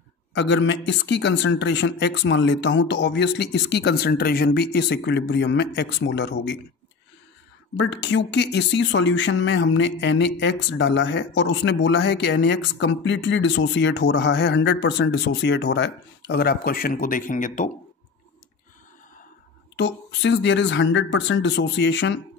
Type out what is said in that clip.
अगर मैं इसकी कंसंट्रेशन x मान लेता हूं तो ऑब्वियसली इसकी कंसंट्रेशन भी इस इक्विलिब्रियम में x molar होगी। बट क्योंकि इसी सॉल्यूशन में हमने NaX डाला है और उसने बोला है कि NaX completely dissociate हो रहा है, 100% डिसोसिएट हो रहा है, अगर आप क्वेश्चन को देखेंगे तो since there is 100% dissociation.